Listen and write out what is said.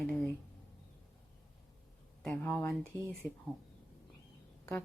เลย แต่พอวันที่ 16 ก็